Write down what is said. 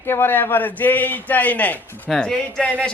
একেবারে এবারে যেইটাই নেয়, যেইটাই নেয়।